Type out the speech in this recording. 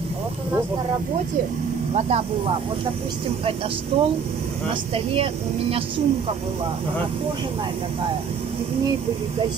Вот у нас на работе вода была. Вот, допустим, это стол, на столе у меня сумка была, она кожаная такая, и в ней были.